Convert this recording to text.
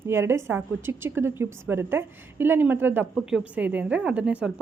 ಎರಡೇ ಸಾಕು. ಚಿಕ್ಕ ಚಿಕ್ಕದು ಕ್ಯೂಬ್ಸ್ ಬರುತ್ತೆ. ಇಲ್ಲ ನಿಮ್ಮ ಹತ್ರ ದಪ್ಪ ಕ್ಯೂಬ್ಸೇ ಇದೆ ಅಂದರೆ ಅದನ್ನೇ ಸ್ವಲ್ಪ.